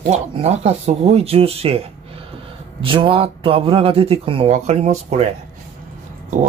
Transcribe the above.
うわ、中すごいジューシー。じゅわーっと油が出てくるの分かりますこれ。うわ。